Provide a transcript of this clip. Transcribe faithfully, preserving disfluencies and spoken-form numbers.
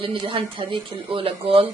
لاني دهنت هذيك الأولى gold.